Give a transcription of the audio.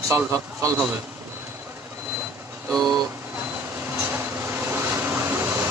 Solve হবে। তো।